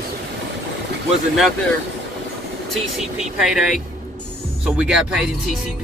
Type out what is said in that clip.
Was another TCP payday. So we got paid in TCP.